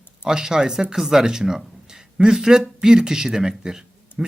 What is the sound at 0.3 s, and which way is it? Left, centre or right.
Speech, centre.